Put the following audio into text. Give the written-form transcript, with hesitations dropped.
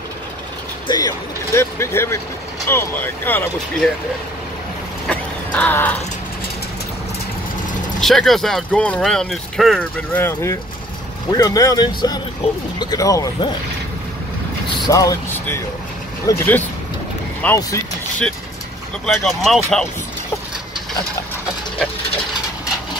Damn, look at that big heavy. Oh my God, I wish we had that. Check us out going around this curve and around here. We are now inside it. Oh, look at all of that. Solid steel. Look at this mouse eating shit. Look like a mouse house.